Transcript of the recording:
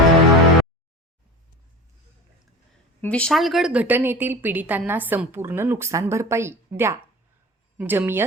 विशालगड घटनेतील पीडितांना संपूर्ण नुकसान भरपाई द्या, जमियत.